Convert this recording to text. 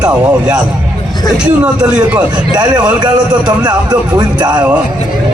હોવ યાર, એટલું ન તલી એક ડાલે વલગાડો તો તમને આમ તો પૂન થાય હો.